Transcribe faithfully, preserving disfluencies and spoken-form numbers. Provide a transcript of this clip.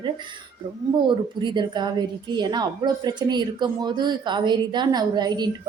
ரொம்ப ஒரு புரிதல் காவேரிக்கு. ஏன்னா அவ்வளோ பிரச்சனை இருக்கும் போது காவேரி தான் அவர் ஐடென்டிஃபை.